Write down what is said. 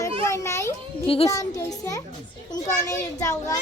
কই নাই। কি কইছ? আনতে হইছে, তুমি কই নাই যাও গা।